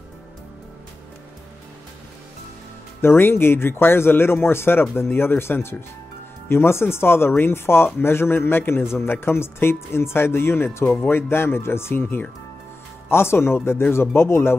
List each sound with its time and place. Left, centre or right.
3.0 s speech: left